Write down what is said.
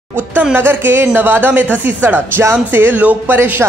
उत्तम नगर के नवादा में धसी सड़क, जाम से लोग परेशान।